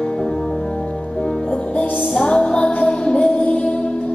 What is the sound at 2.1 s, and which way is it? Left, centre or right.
Music, centre.